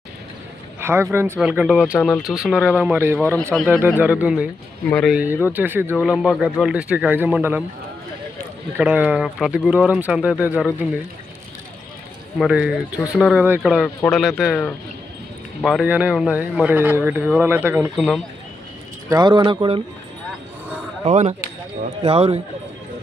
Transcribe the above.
Hi friends, welcome to the channel. చూస్తున్నారు కదా, మరి ఈ వారం సంత అయితే జరుగుతుంది. మరి ఇది వచ్చేసి జోగులాంబ గద్వాల్ డిస్టిక్ ఐజ మండలం. ఇక్కడ ప్రతి గురువారం సంత అయితే జరుగుతుంది. మరి చూస్తున్నారు కదా, ఇక్కడ కోడలు అయితే భారీగానే ఉన్నాయి. మరి వీటి వివరాలు అయితే కనుక్కుందాం. ఎవరు అన్న కోడలు? అవనా? ఎవరు?